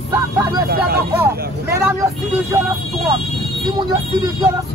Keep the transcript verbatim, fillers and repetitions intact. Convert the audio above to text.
Sa pa dwe fèt ankò. Medam yo sibi vyolans twòp. Timoun yo sibi vyolans.